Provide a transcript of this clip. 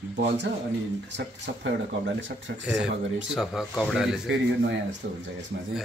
बल्छ अनि सट सफा एउटा कपडाले सट सट सफा गरेपछि सफा कपडाले फेरि यो नयाँ जस्तो हुन्छ यसमा चाहिँ।